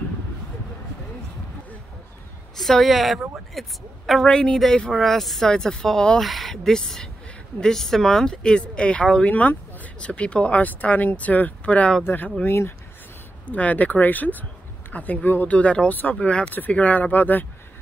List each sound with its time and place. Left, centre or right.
2.5 s a woman's voice: centre
4.3 s speech: centre
9.3 s speech: left
12.0 s speech: left
13.5 s speech: left
15.5 s speech: centre